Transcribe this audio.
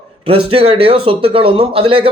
ട്രസ്റ്റുകളുടെയോ സ്വത്തുക്കളൊന്നും അതിലേക്ക്.